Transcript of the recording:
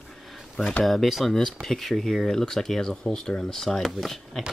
But based on this picture here, it looks like he has a holster on the side, which I